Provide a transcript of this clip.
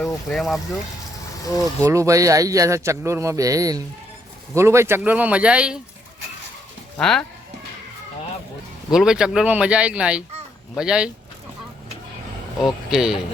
એવો પ્રેમ આપજો. તો ગોલુભાઈ આવી ગયા છે ચકડોરમાં બેહીન. ગોલુભાઈ, ચકડોરમાં મજા આવી? હા ગોલુભાઈ, ચકડોરમાં મજા આવી કે ના આવી? મજા આવી? ઓકે.